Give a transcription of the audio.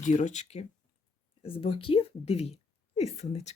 Дірочки. З боків дві. І сонечко.